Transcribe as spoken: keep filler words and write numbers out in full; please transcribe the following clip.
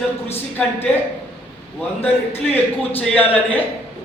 కృషి కంటే వంద రెట్లు ఎక్కువ చేయాలనే.